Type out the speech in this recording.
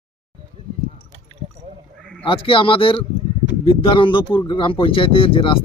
আজকে আমাদের বিদ্যানন্দপুর গ্রাম পঞ্চায়েতের যে রাস্তা।